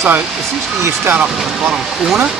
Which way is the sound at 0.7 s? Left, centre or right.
Right.